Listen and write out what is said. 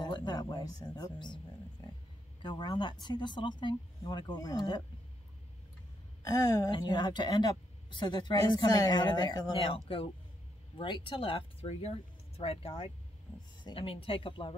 Pull it that way. Oops. Okay. Go around that. See this little thing? You want to go around it. Oh, okay. And you have to end up so the thread is coming out of there. Now go right to left through your thread guide. Let's see. I mean, take up lever.